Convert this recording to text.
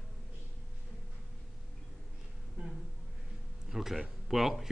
Okay, well,